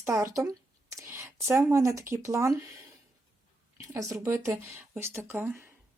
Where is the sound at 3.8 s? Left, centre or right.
Right.